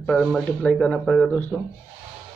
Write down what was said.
Multiply करना पड़ेगा दोस्तों।